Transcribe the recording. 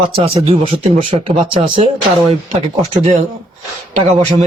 বাচ্চা আছে, 2 বছর 3 বছর একটা বাচ্চা আছে, তার ওই তাকে কষ্ট দিয়ে টাকা পয়সা।